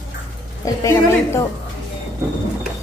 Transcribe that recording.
El pegamento.